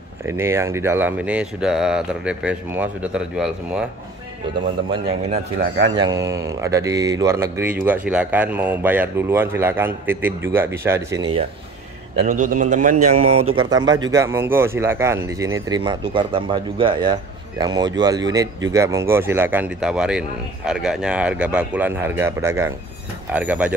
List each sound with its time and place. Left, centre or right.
0.4 s speech: centre
5.3 s speech: right
5.9 s speech: centre
12.2 s a man's voice: right
13.0 s speech: right
13.6 s speech: centre